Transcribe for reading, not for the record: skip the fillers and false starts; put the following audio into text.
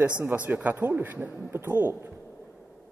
Dessen, was wir katholisch nennen, bedroht.